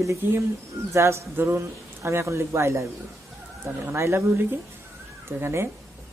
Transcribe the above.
লিখি, জাস্ট ধরুন আমি এখন লিখবো I love you. তো আমি এখন I love you লিখি। তো এখানে।